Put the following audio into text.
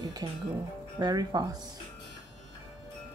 You can go very fast.